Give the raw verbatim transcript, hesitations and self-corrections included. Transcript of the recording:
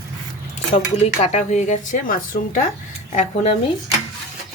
সবগুলোই কাটা হয়ে গেছে মাশরুমটা। এখন আমি